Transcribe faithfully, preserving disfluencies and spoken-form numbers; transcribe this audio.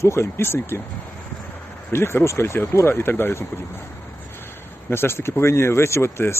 Слухаємо пісеньки, велика руська література і так далі і тому подібне. Ми все ж таки повинні вичувати.